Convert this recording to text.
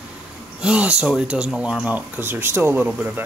So it doesn't alarm out, because there's still a little bit of